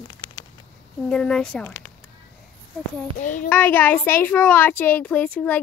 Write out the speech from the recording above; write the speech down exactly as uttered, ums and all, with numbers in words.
You can get a nice shower. Okay. Alright guys, thanks for watching. Please click like.